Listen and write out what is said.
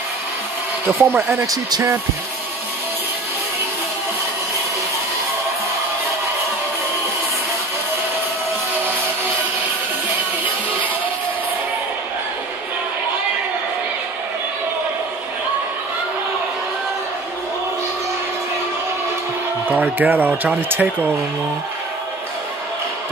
The former NXT champion. Gargano, Johnny Takeover, man.